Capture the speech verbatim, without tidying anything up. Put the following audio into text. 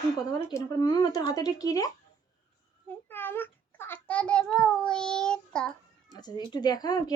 তুমি কথা বলো কেন করে? হুম, তোর হাতে এটা কী রে? আমার খাতা দেবো ওইটা। আচ্ছা, একটু দেখা।